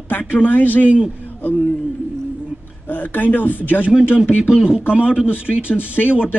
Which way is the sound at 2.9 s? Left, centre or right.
Left.